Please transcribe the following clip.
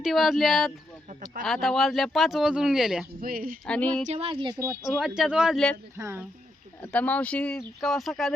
किती वाजल्यात आता? वाजल्या 5 वाजून गेल्या आणि रोजच्याच वाजल्यात. आता मावशी कवा सकाळ.